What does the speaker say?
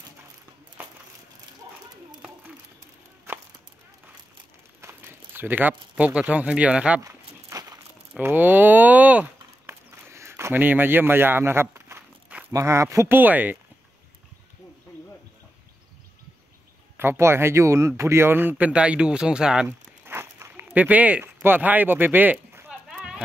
สวัสดีครับ พบกับช่องทางเดียวนะครับ โอ้ มื้อนี้มาเยี่ยมมายามนะครับ มาหาผู้ป่วย เขาปล่อยให้อยู่ผู้เดียวเป็นตาอีดูสงสาร เปเป้ ปลอดภัยบ่เปเป้